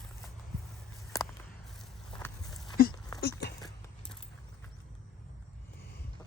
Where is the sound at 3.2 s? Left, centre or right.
Left.